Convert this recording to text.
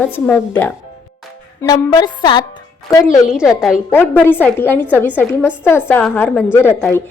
मग द्या. नंबर 7, उकडलेली रताळी. पोटभरीसाठी आणि चवीसाठी मस्त असा आहार म्हणजे रताळी.